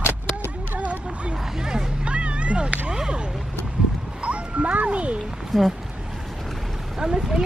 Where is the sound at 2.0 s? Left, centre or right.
Right.